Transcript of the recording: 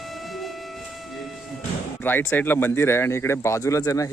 Right साईडला मंदिर आहे आणि इकडे बाजूलाच आहे ना.